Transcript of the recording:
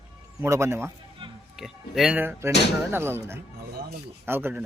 మూడో పందెమా? ఓకే. రెండు రెండు, నాలుగు ఉన్నాయి? నాలుగు రెండు.